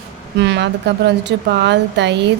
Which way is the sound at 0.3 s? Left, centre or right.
Right.